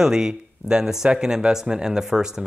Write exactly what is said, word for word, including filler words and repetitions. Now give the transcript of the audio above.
Than the second investment and the first investment.